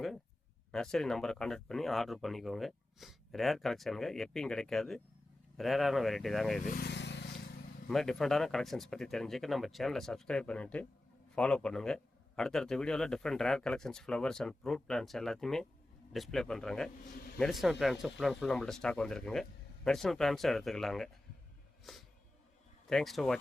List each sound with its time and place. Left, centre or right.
0.7 s a man's voice: centre
6.7 s vehicle: left
7.9 s a man's voice: centre